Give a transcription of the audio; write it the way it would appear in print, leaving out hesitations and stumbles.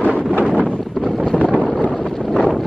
(no speech)